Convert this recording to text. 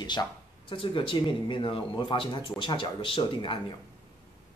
介绍。在这个界面里面呢，我们会发现它左下角有一个设定的按钮。